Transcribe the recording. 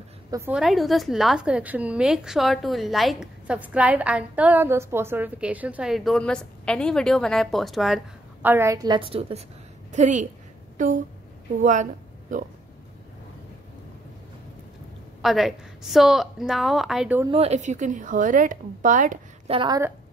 Before I do this last correction, make sure to like, subscribe and turn on those post notifications so you don't miss any video when I post one. Alright, let's do this. 3, 2, 1, go. Alright, so now I don't know if you can hear it, but there are